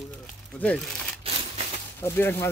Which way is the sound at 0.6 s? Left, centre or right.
Centre.